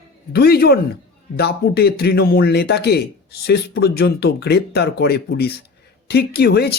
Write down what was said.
দুইজন দাপুটে তৃণমূল নেতাকে শেষ পর্যন্ত গ্রেপ্তার করে পুলিশ। ঠিক কি হয়েছে?